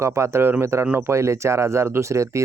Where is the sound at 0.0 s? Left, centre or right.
Right.